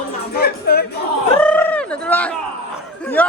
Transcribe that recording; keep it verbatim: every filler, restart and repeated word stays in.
Nandurbar.